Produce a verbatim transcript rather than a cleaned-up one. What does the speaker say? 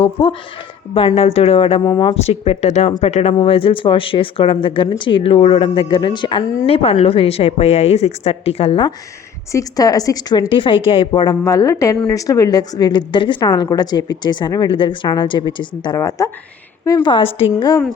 లోపు బండలు తుడవడము, MOP stick పెట్టడం పెట్టడము, వెజిల్స్ వాష్ చేసుకోవడం దగ్గర నుంచి, ఇల్లు ఊడవడం దగ్గర నుంచి అన్ని పనులు ఫినిష్ అయిపోయాయి సిక్స్ థర్టీ కల్లా. సిక్స్ థ సిక్స్ ట్వంటీ ఫైవ్కి అయిపోవడం వల్ల టెన్ మినిట్స్లో వీళ్ళ వీళ్ళిద్దరికి స్నానాలు కూడా చేపించేసాను. వీళ్ళిద్దరికి స్నానాలు చేపించేసిన తర్వాత మేము ఫాస్టింగ్.